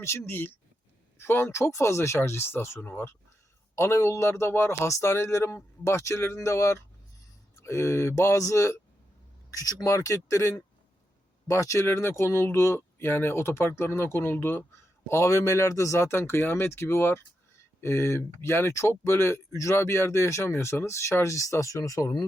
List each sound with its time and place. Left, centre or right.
0.0 s speech: left